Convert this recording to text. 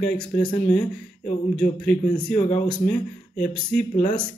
का एक्सप्रेशन में जो फ्रीक्वेंसी होगा उसमें FC plus.